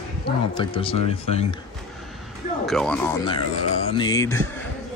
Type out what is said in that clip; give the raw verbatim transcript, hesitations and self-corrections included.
I don't think there's anything going on there that I need.